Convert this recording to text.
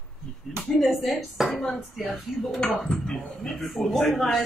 Ich bin ja selbst jemand, der viel beobachtet. Wie viel Prozent?